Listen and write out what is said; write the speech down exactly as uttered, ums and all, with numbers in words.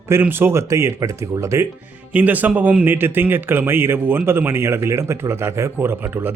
பெரும் சோகத்தை ஏற்படுத்தியுள்ளது. இந்த சம்பவம் நேற்று திங்கட்கிழமை இரவு ஒன்பது மணி அளவில் இடம்பெற்றுள்ளதாக கூறப்பட்டுள்ளது.